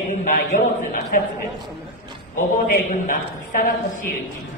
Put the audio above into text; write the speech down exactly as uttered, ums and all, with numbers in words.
群馬、万津正嗣。ご号艇群馬、久田敏之。